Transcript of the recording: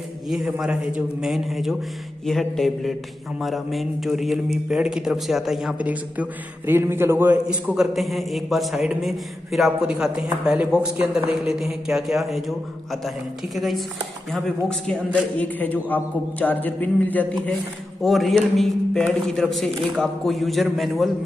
ये हमारा है जो मेन है जो ये है टैबलेट, हमारा मेन जो Realme pad की तरफ से आता है। यहाँ पे देख सकते हो Realme का लोगो है। इसको करते हैं एक बार साइड में, फिर आपको दिखाते हैं। पहले बॉक्स के अंदर देख लेते हैं क्या क्या है जो आता है। ठीक है गाइस, यहाँ पे बॉक्स के अंदर एक है जो आपको चार्जर पिन मिल जाती है और Realme pad की तरफ से एक आपको यूजर मैनुअल।